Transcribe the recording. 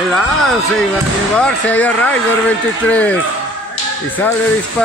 Lance y va a llevarse allá Rider 23. Y sale disparado.